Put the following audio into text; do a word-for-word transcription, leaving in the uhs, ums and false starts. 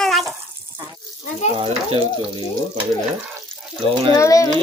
ပါတဲ့ကြက်ဥကြော်လေးကိုဘာဖြစ်လဲလုံးလိုက်ပြီ။